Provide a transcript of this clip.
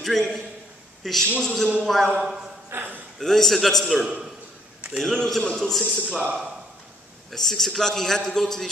Drink. He schmoozed with him a while, and then he said, let's learn. And he learned with him until 6 o'clock. At 6 o'clock he had to go to the